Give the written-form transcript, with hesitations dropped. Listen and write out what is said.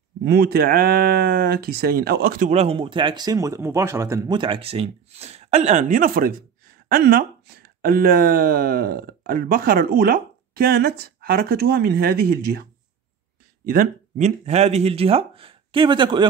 متعاكسين، أو أكتب له متعاكسين مباشرة، متعاكسين. الآن لنفرض أن البكرة الأولى كانت حركتها من هذه الجهة، إذن من هذه الجهة كيف؟